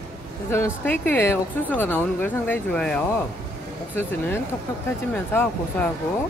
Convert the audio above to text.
저는 스테이크에 옥수수가 나오는 걸 상당히 좋아해요. 옥수수는 톡톡 터지면서 고소하고.